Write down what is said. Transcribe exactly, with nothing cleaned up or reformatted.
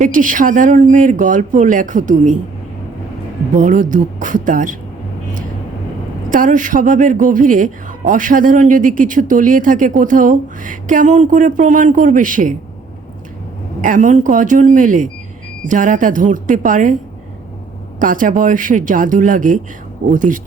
একটি সাধারণ মেয়ের গল্প লেখো তুমি, বড় দুঃখ তার। তারও স্বভাবের গভীরে অসাধারণ যদি কিছু তলিয়ে থাকে কোথাও, কেমন করে প্রমাণ করবে সে? এমন কজন মেলে যারা তা ধরতে পারে? কাঁচা বয়সের জাদু লাগে ওদের।